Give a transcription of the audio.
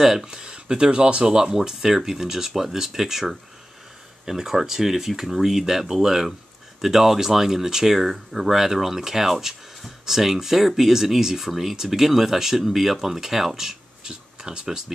But there's also a lot more to therapy than just what this picture in the cartoon, if you can read that below. The dog is lying in the chair, or rather on the couch, saying, "Therapy isn't easy for me. To begin with, I shouldn't be up on the couch," which is kind of supposed to be.